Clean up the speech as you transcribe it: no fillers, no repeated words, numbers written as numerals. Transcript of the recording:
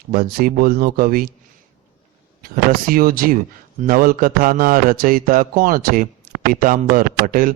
બંસી બોલનો કવિ. રસિયો જીવ નવલકથાના રચયિતા કોણ છે? પીતાંબર પટેલ.